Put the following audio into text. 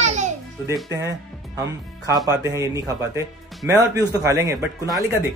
तो देखते हैं हम खा पाते हैं या नहीं खा पाते। मैं और पीयूष तो खा लेंगे, बट कुनाली का देखते।